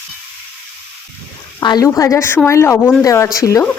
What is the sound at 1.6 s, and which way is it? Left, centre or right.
Speech, left.